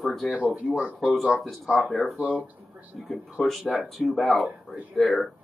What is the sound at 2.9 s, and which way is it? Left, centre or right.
A man's voice, centre.